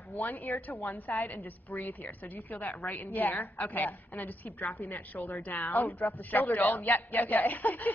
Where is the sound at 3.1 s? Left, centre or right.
Left.